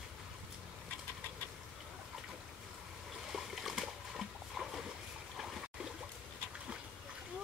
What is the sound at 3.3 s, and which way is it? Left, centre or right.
Dog, centre.